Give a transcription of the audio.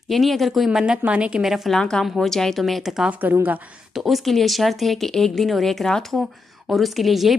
यानी अगर कोई मन्नत माने कि मेरा फ़लाँ काम हो जाए तो मैं एतकाफ़ करूँगा, तो उसके लिए शर्त है कि एक दिन और एक रात हो, और उसके लिए ये।